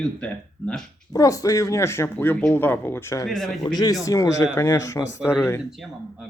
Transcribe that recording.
Т наш. Просто і внешня балда получается. Теперь давайте G7 уже, конечно, старий. Темам.